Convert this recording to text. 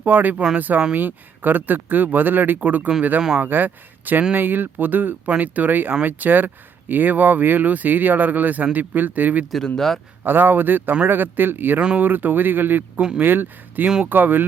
எடப்பாடி பழனிசாமி கருத்துக்கு பதிலடி கொடுக்கும் விதமாக சென்னையில் பொதுப்பணித்துறை அமைச்சர் எ.வ. வேலு செய்தியாளர்கள் சந்திப்பில் தெரிவித்திருந்தார். அதாவது, தமிழகத்தில் 200 தொகுதிகளுக்கும் மேல் திமுக வெல்லும்.